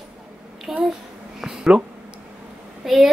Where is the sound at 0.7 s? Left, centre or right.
Centre.